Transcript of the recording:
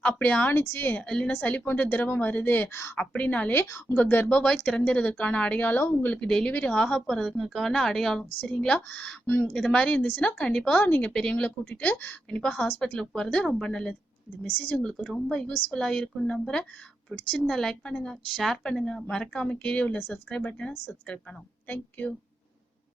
அப்படி ஆணுச்சு இல்லைன்னா சளி போன்ற திரவம் வருது அப்படின்னாலே உங்க கர்ப்பவாய் திறந்துறதுக்கான அடையாளம், உங்களுக்கு டெலிவரி ஆக போறதுக்கான அடையாளம். சரிங்களா? இது மாதிரி இருந்துச்சுன்னா கண்டிப்பா நீங்க பெரியவங்களை கூட்டிட்டு கண்டிப்பா ஹாஸ்பிட்டலுக்கு போறது ரொம்ப நல்லது. இந்த மெசேஜ் உங்களுக்கு ரொம்ப யூஸ்ஃபுல்லா இருக்கும்னு நம்புறேன். பிடிச்சிருந்தா லைக் பண்ணுங்க, ஷேர் பண்ணுங்க, மறக்காம கீழே உள்ள சப்ஸ்கிரைப் பட்டனை சப்ஸ்கிரைப் பண்ணுங்க. Thank you.